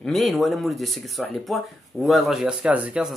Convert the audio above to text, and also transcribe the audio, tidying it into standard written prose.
Mais nwala Mouloudia ass-agi tesruḥ les points, wa la JSK azekka ça.